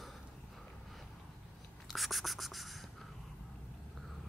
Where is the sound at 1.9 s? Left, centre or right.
Centre.